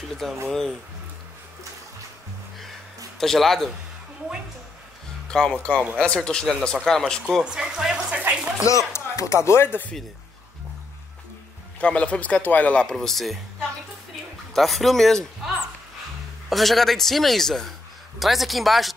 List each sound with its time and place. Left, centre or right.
0.2 s a man's voice: centre
3.2 s a man's voice: centre
5.3 s speech: centre
7.4 s speech: centre
8.6 s speech: left
11.8 s speech: centre
12.9 s a man's voice: centre